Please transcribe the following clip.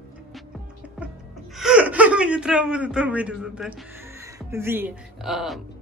Мені треба буде то вирізати. The